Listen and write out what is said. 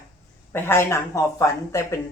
ไปถ่ายหนังหอบฝันแต่เป็น